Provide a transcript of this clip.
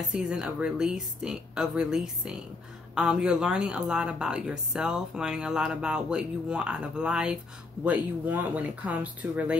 Season of releasing. You're learning a lot about yourself, learning a lot about what you want out of life, what you want when it comes to